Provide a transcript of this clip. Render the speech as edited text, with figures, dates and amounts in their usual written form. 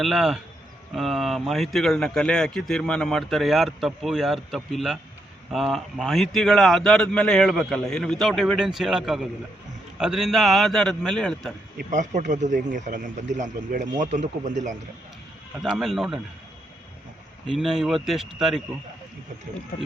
ಎಲ್ಲ ಮಾಹಿತಿಗಳನ್ನ ಕಲೆ ಹಾಕಿ ತೀರ್ಮಾನ ಮಾಡ್ತಾರೆ, ಯಾರು ತಪ್ಪು ಯಾರು ತಪ್ಪಿಲ್ಲ. ಮಾಹಿತಿಗಳ ಆಧಾರದ ಮೇಲೆ ಹೇಳಬೇಕಲ್ಲ, ಏನು ವಿತೌಟ್ ಎವಿಡೆನ್ಸ್ ಹೇಳೋಕ್ಕಾಗೋದಿಲ್ಲ. ಅದರಿಂದ ಆ ಆಧಾರದ ಮೇಲೆ ಹೇಳ್ತಾರೆ. ಈ ಪಾಸ್ಪೋರ್ಟ್ ರದ್ದು ಹೆಂಗೆ ಸರ್? ಅದನ್ನು ಬಂದಿಲ್ಲ ಅಂತ ಒಂದು ವೇಳೆ 31ಕ್ಕೂ ಬಂದಿಲ್ಲ ಅಂದರೆ? ಅದು ಆಮೇಲೆ ನೋಡೋಣ. ಇನ್ನು ಇವತ್ತೆಷ್ಟು ತಾರೀಕು? 27.